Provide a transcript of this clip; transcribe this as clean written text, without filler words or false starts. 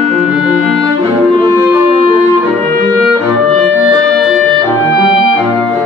(no speech)